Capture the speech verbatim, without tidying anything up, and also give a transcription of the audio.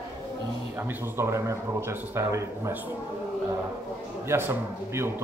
I, a mi smo za to vreme vrlo često stajali u mestu. Ja sam bio u to